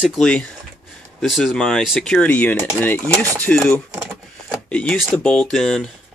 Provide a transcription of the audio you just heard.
Basically, this is my security unit, and it used to bolt in.